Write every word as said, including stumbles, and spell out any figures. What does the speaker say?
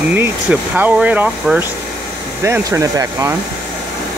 Need to power it off first, then turn it back on.